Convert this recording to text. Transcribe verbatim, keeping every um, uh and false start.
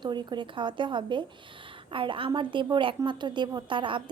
তৈরি করে খাওয়াতে হবে। আর আমার দেবর, একমাত্র দেবর, তার আবদার।